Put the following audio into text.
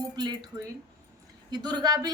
खूप लेट होईल. ही दुर्गा.